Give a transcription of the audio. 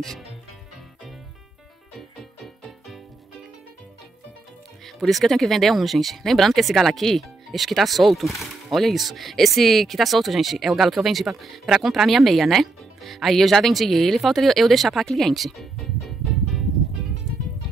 Por isso que eu tenho que vender um, gente. Lembrando que esse galo aqui, este que tá solto, olha isso. Esse que tá solto, gente, é o galo que eu vendi pra comprar minha meia, né? Aí eu já vendi ele, falta eu deixar pra cliente.